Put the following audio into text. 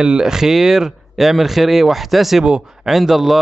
خير، اعمل خير إيه؟ واحتسبه عند الله.